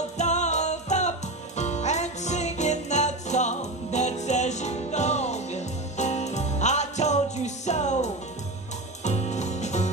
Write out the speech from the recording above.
Dolled up and singing that song that says, you dog, I told you so.